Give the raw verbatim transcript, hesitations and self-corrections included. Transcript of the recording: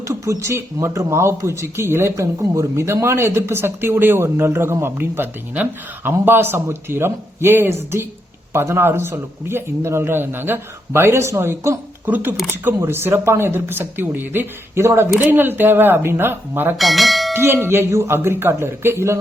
பூச்சி மற்றும் மாவு பூச்சிக்கு இலைப்பெண்ணுக்கும் ஒரு மிதமான எதிர்ப்பு சக்தி உடைய ஒரு நெல் ரகம் அப்படின்னு பார்த்தீங்கன்னா அம்பா சமுத்திரம் ஏஎஸ்டி பதினாறுன்னு சொல்லக்கூடிய இந்த நெல் ரகம் தாங்க. வைரஸ் நோய்க்கும் குருத்து பூச்சிக்கும் ஒரு சிறப்பான எதிர்ப்பு சக்தி உடையது. இதனோட விதை நெல் தேவை அப்படின்னா மறக்காம டிஎன்ஏயு அக்ரிகார்ட்ல இருக்கு. இல்ல.